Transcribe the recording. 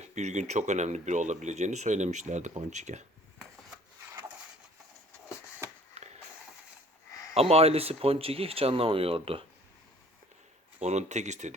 Bir gün çok önemli biri olabileceğini söylemişlerdi Ponçik'e. Ama ailesi Ponçik'i hiç anlamıyordu. Onun tek istediği